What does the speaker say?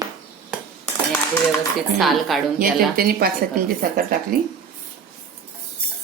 आणि आधी व्यवस्थित साल काढून त्याला या चमच्यानी 5-6 चमचे साखर टाकली.